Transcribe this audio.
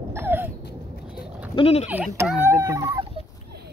No, no, no, no.